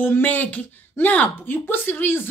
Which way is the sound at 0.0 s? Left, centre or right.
Left.